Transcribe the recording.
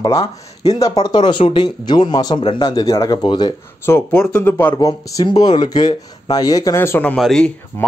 நம்பலாம். இந்த படத்தோட ஷூட்டிங் ஜூன் மாதம் 2ஆம் தேதி நடக்க போகுது. ஸோ பொறுத்திருந்து பார்ப்போம். சிம்பு அவர்களுக்கு நான் ஏற்கனவே சொன்ன மாதிரி.